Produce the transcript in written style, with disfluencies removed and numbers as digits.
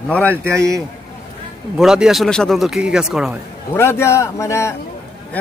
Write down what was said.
নড়াইলতে I. ঘোড়া দিয়ে আসলে সাধারণত কি কি কাজ করা হয়? ঘোড়া দেওয়া মানে।